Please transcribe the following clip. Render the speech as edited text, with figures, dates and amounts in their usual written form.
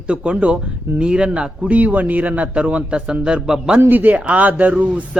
ನಿಂತುಕೊಂಡು ನೀರನ್ನ, ಕುಡಿಯುವ ನೀರನ್ನ ತರುವಂತ ಸಂದರ್ಭ ಬಂದಿದೆ. ಆದರೂ.